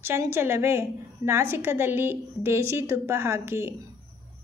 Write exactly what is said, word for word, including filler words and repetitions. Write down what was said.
ಚಂಚಲವೇ ನಾಸಿಕದಲ್ಲಿ ದೇಶೀ ತುಪ್ಪ ಹಾಕಿ.